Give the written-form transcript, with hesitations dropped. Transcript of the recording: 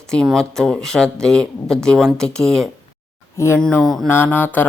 ಮತ್ತು ಶ್ರದ್ಧೆ, ಬುದ್ಧಿವಂತಿಕೆ. ಹೆಣ್ಣು ನಾನಾ ಥರ.